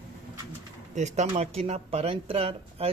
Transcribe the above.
De esta máquina para entrar a